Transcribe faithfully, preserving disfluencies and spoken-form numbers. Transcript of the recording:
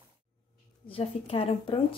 Já ficaram prontinhos.